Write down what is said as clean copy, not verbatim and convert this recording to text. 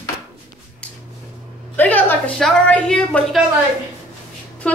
They got like a shower right here, but you got like two.